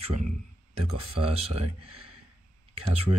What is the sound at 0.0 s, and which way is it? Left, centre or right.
Speech, right.